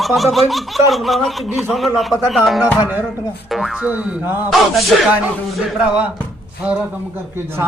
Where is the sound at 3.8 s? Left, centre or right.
Centre.